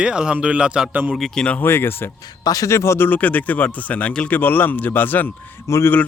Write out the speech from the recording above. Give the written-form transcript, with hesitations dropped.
আলহামদুলিল্লাহ 4টা মুরগি কিনা হয়ে গেছে। পাশে যে ভদ্রলোককে দেখতে পারতেছেন, আঙ্কেলকে বললাম যে বাজান মুরগিগুলো।